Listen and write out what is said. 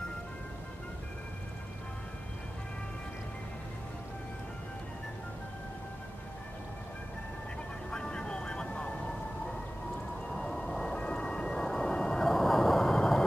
見事に最終号を終えました。